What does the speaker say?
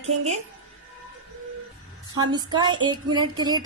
रखेंगे। हम इसका 1 मिनट के लिए।